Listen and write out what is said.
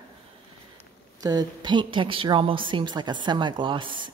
The paint texture almost seems like a semi-gloss.